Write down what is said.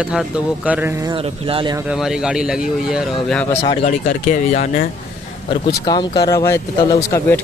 था तो वो कर रहे हैं। और फिलहाल यहाँ पे हमारी गाड़ी लगी हुई है और यहाँ पर 60 गाड़ी करके अभी जाना है और कुछ काम कर रहा भाई तो तब उसका वेट।